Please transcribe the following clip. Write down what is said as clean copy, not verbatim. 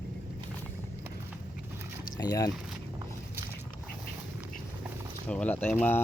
Ayan. So wala tayong.